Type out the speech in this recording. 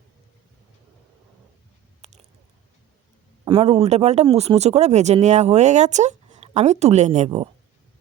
আমার উল্টে পাল্টে মুচমুচে করে ভেজে নেওয়া হয়ে গেছে, আমি তুলে নেব।